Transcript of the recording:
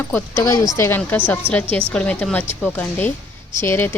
కొత్తగా చూస్తే కనుక సబ్స్క్రైబ్ చేసుకోవడం అయితే మర్చిపోకండి. షేర్ అయితే.